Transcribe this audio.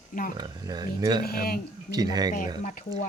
เนาะ มี เนื้อ จิ๊นแห้ง มี จิ๊นแห้ง หมากแปบ นะ หมากถั่ว